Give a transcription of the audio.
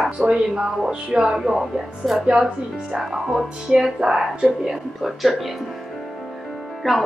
所以呢，我需要用颜色标记一下，然后贴在这边和这边，让我。